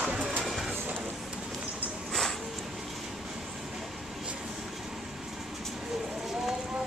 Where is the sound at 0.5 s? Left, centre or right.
Centre.